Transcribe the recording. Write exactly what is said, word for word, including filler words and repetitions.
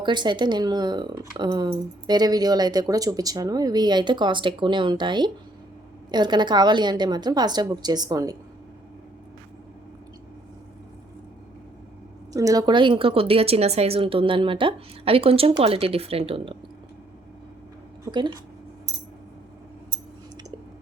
Lockets అయితే నేను వేరే వీడియోలో అయితే కూడా చూపించాను. ఇవి అయితే కాస్ట్ ఎక్కువనే ఉంటాయి. ఎవరికైనా కావాలి అంటే మాత్రం ఫాస్ట్గా బుక్ చేసుకోండి. ఇందులో కూడా ఇంకా కొద్దిగా చిన్న సైజు ఉంటుందన్నమాట. అవి కొంచెం క్వాలిటీ డిఫరెంట్ ఉంటుంది. ఓకేనా?